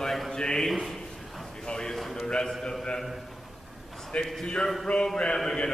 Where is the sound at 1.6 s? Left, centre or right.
Left.